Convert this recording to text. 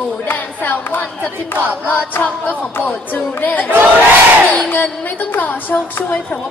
หมูแดงแซลมอนทับทิมกรอบลอดช่องก็ของโปรดจูเน่ มีเงินไม่ต้องรอโชคช่วยเพราะว่า